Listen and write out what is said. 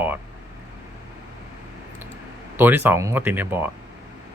อร์ด ตัวที่ 2 ก็ติดในบอร์ด